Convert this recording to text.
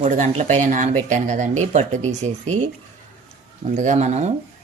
3 గంటల పైన నానబెట్టాను కదండి, పట్టు తీసేసి ముందుగా మనం